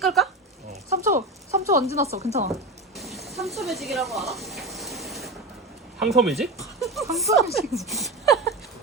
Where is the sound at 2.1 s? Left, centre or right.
Right.